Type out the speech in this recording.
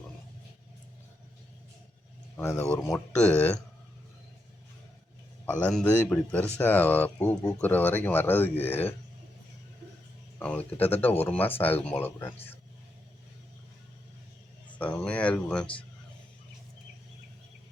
ஆனால் இந்த ஒரு மொட்டு வளர்ந்து இப்படி பெருசாக பூ பூக்கிற வரைக்கும் வர்றதுக்கு நம்மளுக்கு கிட்டத்தட்ட ஒரு மாதம் ஆகும் போல் ஃப்ரெண்ட்ஸ். செம்மையாக இருக்குது ஃப்ரெண்ட்ஸ்.